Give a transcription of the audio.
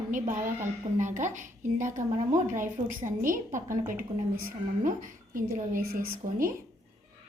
అన్నీ బాగా కలుపుకున్నాక ఇందాక మనము డ్రై ఫ్రూట్స్ అన్నీ పక్కన పెట్టుకున్న మిశ్రమంను ఇందులో వేసేసుకొని.